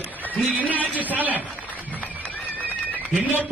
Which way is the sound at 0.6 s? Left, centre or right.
Right.